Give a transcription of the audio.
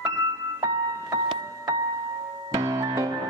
(no speech)